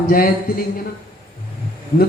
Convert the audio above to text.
പഞ്ചായത്തിൽ ഇങ്ങനെ ഇന്ന്.